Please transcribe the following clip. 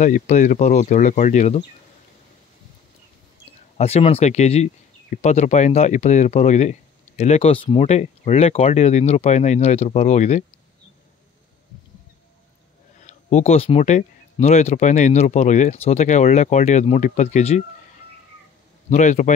25 ರೂಪಾಯಿ ಹೋಗ್ತದೆ, ಒಳ್ಳೆ ಕ್ವಾಲಿಟಿ ಇರೋದು. ಹಸಿಮೆಣಸಿಕಾಯಿ ಕೆಜಿ 20 ರೂಪಾಯಿಂದ 25 ರೂಪಾಯಿ ಹೋಗಿದೆ. ಎಲೆಕೋಸು ಮೂಟೆ ಒಳ್ಳೆ ಕ್ವಾಲಿಟಿ ಇರೋದು 200 ರೂಪಾಯಿಂದ 250 ರೂಪಾಯಿ ಹೋಗಿದೆ. ಹೂಕೋಸು ಮೂಟೆ 150 ರೂಪಾಯಿಂದ 200 ರೂಪಾಯಿ ಹೋಗಿದೆ. ಸೌತೆಕಾಯಿ ಒಳ್ಳೆ ಕ್ವಾಲಿಟಿ ಇರೋದು ಮೂಟೆ 20 ಕೆಜಿ 150 ರೂಪಾಯಿ.